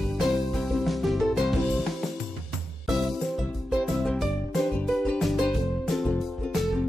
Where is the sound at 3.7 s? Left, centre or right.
Centre.